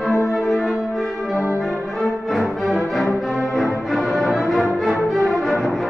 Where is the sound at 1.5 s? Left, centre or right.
Centre.